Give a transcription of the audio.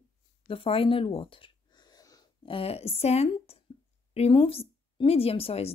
the final water. Sand removes medium-sized.